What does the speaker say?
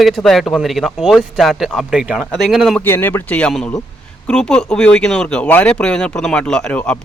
മികച്ചതായിട്ട് വന്നിരിക്കുന്ന voice chat update ആണ്. അതെങ്ങനെ നമുക്ക് എനേബിൾ ചെയ്യാമെന്നുള്ളൂ. ഗ്രൂപ്പ് ഉപയോഗിക്കുന്നവർക്ക് വളരെ പ്രയോജനപ്രദമായിട്ടുള്ള ഒരു.